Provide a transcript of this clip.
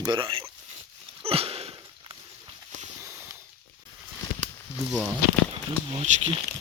Збираємо. Два грибочки.